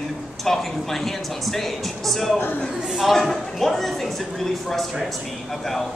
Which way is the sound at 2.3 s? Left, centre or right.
Left.